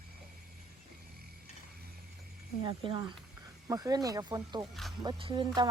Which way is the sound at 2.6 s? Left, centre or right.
Centre.